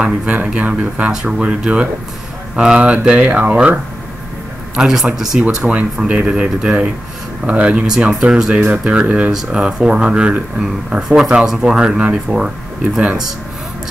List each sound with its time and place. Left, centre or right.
0.0 s speech: centre
5.5 s speech: centre